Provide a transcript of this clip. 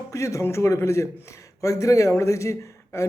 কিছু ধ্বংস করে ফেলেছে। কয়েকদিন আগে আমরা দেখেছি।